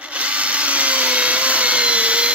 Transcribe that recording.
(no speech)